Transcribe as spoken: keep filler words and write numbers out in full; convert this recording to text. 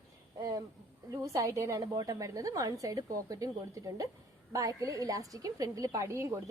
Loose ആയിട്ട് തന്നെയാണ് bottom വരുന്നത്. വൺ സൈഡ് പോക്കറ്റും കൊടുത്തിട്ടുണ്ട്. ബാക്കിൽ ഇലാസ്റ്റിക്കും ഫ്രണ്ടിൽ പടിയും കൊടുത്തിട്ടുണ്ട്.